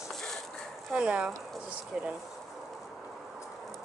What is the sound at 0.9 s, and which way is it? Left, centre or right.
Speech, centre.